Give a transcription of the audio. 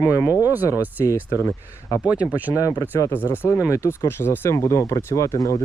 Формуємо озеро з цієї сторони, а потім починаємо працювати з рослинами. І тут, скоріше за все, ми будемо працювати не один.